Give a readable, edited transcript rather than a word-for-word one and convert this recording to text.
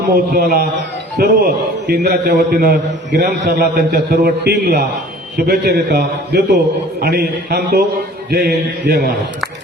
महोत्सवाला सर्व केंद्राच्या वतीनं गिराम सरला, त्यांच्या सर्व टीमला शुभेच्छा देतो आणि थांबतो. जय हिंद, जय महाराष्ट्र.